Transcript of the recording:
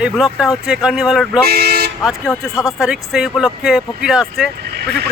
এই ব্লগটা হচ্ছে কার্নিভালের ব্লগ। আজকে হচ্ছে 27 তারিখ, সেই উপলক্ষে ফকিরা আসছে প্রচুর।